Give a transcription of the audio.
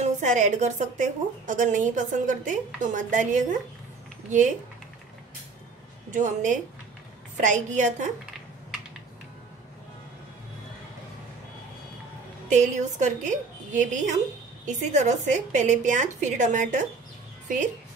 अनुसार ऐड कर सकते हो, अगर नहीं पसंद करते तो मत डालिएगा। ये जो हमने फ्राई किया था तेल यूज़ करके, ये भी हम इसी तरह से पहले प्याज, फिर टमाटर, फिर।